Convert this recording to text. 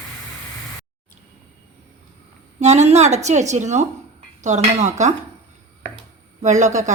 ഞാനൊന്ന് അടച്ചു വെച്ചിരുന്നു. തുറന്ന് നോക്കാം. വെള്ളമൊക്കെ.